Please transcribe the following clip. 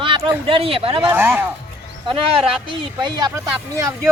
આપણે ઉડાડીએ, બરાબર? અને રાતી પછી આપણે તાપની આવજો.